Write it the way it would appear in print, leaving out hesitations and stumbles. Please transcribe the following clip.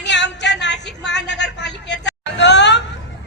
आणि आमच्या नाशिक महानगरपालिकेचा.